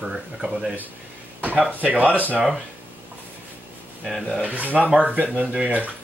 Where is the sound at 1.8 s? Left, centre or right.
Right.